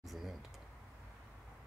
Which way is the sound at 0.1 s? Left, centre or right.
Centre.